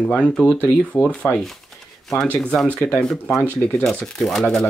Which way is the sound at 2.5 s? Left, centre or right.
Centre.